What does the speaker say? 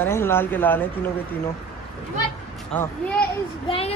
लाल के लाल है तीनों के तीनों। हाँ। ये इस गाय।